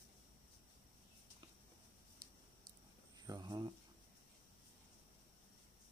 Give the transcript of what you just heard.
यहाँ।